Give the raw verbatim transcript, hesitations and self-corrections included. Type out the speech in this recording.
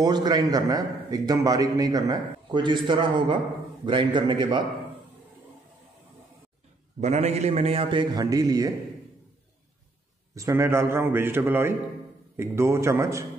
Course grind करना है, एकदम बारीक नहीं करना है। कुछ इस तरह होगा ग्राइंड करने के बाद। बनाने के लिए मैंने यहाँ पे एक हंडी ली है, इसमें मैं डाल रहा हूँ वेजिटेबल ऑयल एक दो चम्मच।